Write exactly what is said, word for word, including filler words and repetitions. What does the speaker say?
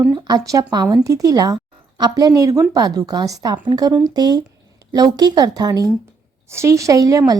आजच्या पावनतिथीला आपल्या निर्गुण पादुका स्थापन करून ते लौकिक अर्थाने श्रीशैल्य.